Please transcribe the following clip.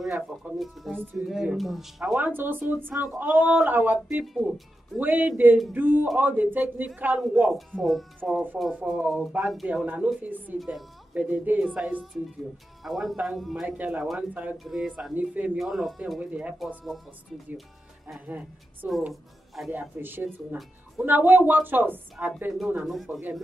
For coming to the studio. Thank you very much. I want to also thank all our people wey dey do all the technical work for back there. Una no fit see them, but they dey inside studio. I wan thank Michael, I wan thank Grace and Ifemi, all of them wey dey help us work for studio. So I dey appreciate una. Una wey watch us, abeg, make una no forget.